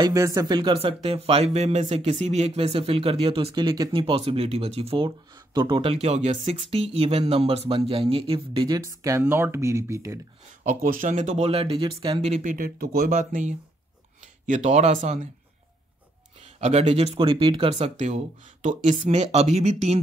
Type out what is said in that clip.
5 वे से फिल कर सकते हैं, 5 वे में से किसी भी एक वे से फिल कर दिया तो इसके लिए कितनी पॉसिबिलिटी बची, 4। तो टोटल क्या हो गया, 60 इवन नंबर्स बन जाएंगे if digits can not be repeated. और क्वेश्चन में तो बोल रहा है digits can be repeated, तो कोई बात नहीं है, ये तो और आसान है। अगर डिजिट्स को रिपीट कर सकते हो तो इसमें अभी भी 3।